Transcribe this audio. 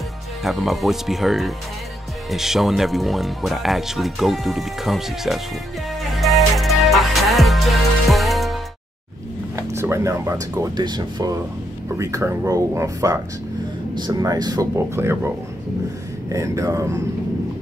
Having my voice be heard and showing everyone what I actually go through to become successful. So right now I'm about to go audition for a recurring role on Fox. It's a nice football player role. And